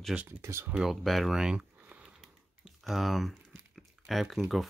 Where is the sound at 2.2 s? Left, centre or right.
Centre.